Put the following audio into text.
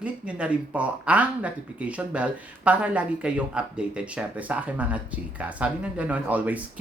Click nyo na rin po ang notification bell para lagi kayong updated syempre sa aking mga chika. Sabi ng ganon, always.